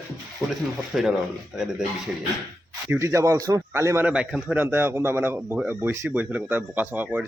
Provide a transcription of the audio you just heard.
Polythene থৈ দিয়া নহ'ল, তাকে দেউতাই বিচাৰি আছে। ডিউটিত যাব ওলছোঁ। কালি মানে বাইকখন থৈ দিওঁতে কোনোবা মানে বহিছি, বহি পেলাই গোটেই বোকা চোকা কৰি।